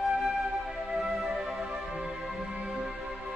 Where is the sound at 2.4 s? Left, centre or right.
Right.